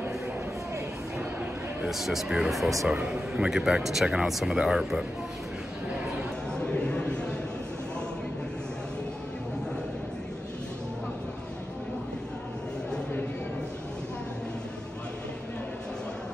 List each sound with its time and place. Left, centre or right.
1.9 s speech: centre
3.1 s a man's voice: centre
6.5 s a sound: centre